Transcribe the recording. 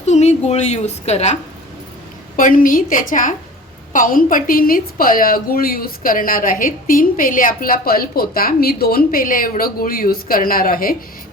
तुम्ही गूळ यूज करा, पण मी त्याच्या पाऊणपटीनेच गूळ यूज करणार आहे. 3 पेले आपला पल्प होता, मी 2 पेले एवढं गूळ यूज करणार आहे.